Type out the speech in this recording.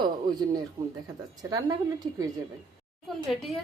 ওই জন্য এরকম দেখা যাচ্ছে। রান্না করলে ঠিক হয়ে যাবে। এখন রেডি।